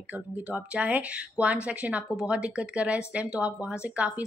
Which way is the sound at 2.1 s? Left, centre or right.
Centre.